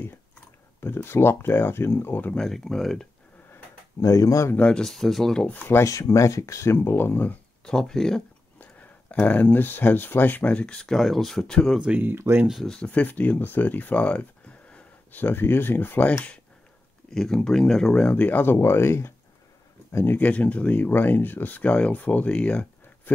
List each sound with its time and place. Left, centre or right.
0.8 s speech: left
2.3 s speech: centre
4.0 s speech: left
4.6 s speech: centre
4.8 s speech: centre
5.5 s speech: left
5.9 s speech: left
7.6 s speech: centre
9.2 s speech: left
12.0 s speech: right
12.6 s speech: centre
17.1 s speech: centre; by 20.2 s left
20.2 s speech: left